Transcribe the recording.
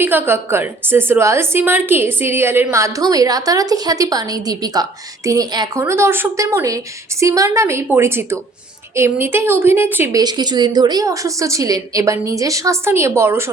দীপিকা কক্কর সসুরাল সিমার কি সিরিয়ালের মাধ্যমে রাতারাতি খ্যাতি পান এই দীপিকা। তিনি এখনও দর্শকদের মনে সীমার নামেই পরিচিত। এমনিতেই অভিনেত্রী বেশ কিছুদিন ধরেই অসুস্থ ছিলেন। এবার নিজের স্বাস্থ্য নিয়ে বড়সড়।